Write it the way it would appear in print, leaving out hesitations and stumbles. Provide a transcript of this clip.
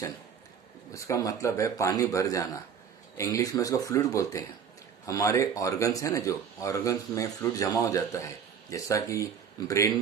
उसका मतलब है पानी भर जाना। इंग्लिश में उसको फ्लूइड बोलते हैं। हमारे ऑर्गन्स है ना, जो ऑर्गन्स में फ्लूइड जमा हो जाता है, जैसा कि ब्रेन।